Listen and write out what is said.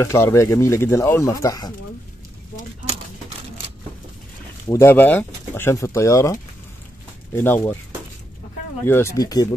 ريحه العربية جميلة جدا أول ما افتحها. وده بقى عشان في الطيارة ينور، USB cable.